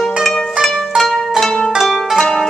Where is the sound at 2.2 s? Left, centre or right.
Centre.